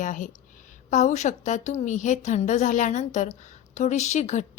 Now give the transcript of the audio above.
आहे. पाहू शकता तुम्ही, हे थंड झाल्यानंतर थोडीशी घट्ट.